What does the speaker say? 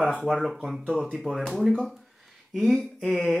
Para jugarlo con todo tipo de público. Y